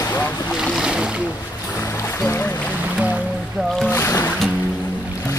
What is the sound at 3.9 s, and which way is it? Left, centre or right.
Speech, left.